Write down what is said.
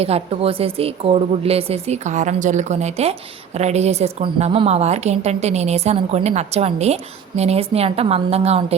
ఇక అట్టు పోసేసి కోడిగుడ్లు వేసేసి కారం జల్లుకొని అయితే రెడీ చేసేసుకుంటున్నాము. మా వారికి ఏంటంటే నేను వేసాను అనుకోండి నచ్చవండి, నేను వేసినవి అంటే మందంగా ఉంటాయి.